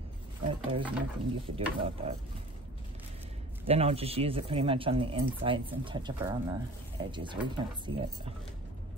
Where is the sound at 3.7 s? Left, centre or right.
Centre.